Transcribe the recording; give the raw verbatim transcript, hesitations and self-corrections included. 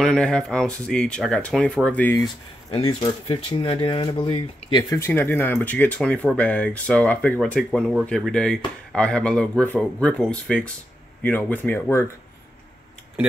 One and a half ounces each. I got twenty-four of these, and these were fifteen ninety-nine, I believe. Yeah, fifteen ninety-nine, but you get twenty-four bags. So I figure I take one to work every day. I'll have my little Griffo, Grippos fix, you know, with me at work. And